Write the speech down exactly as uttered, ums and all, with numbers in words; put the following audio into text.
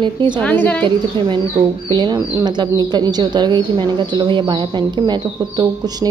इतनी ज़्यादा ज़िद करी तो फिर मैं इनको के लिए ना मतलब नीचे उतर गई थी। मैंने कहा चलो भैया अबाया पहन के, मैं तो खुद तो कुछ नहीं।